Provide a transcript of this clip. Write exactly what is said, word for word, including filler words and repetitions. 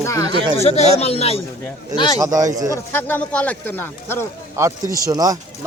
মাল নাই। এই যে সাদা হয়েছে। থাকলে আমি কল লাগতো না ধরো। আটত্রিশশো না?